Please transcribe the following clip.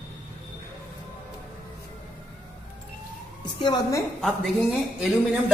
इसके बाद में आप देखेंगे एल्यूमिनियम।